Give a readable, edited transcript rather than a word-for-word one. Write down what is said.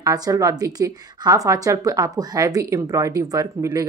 आंचल आप देखिए, हाफ आंचल पे आपको heavy embroidery work मिलेगा।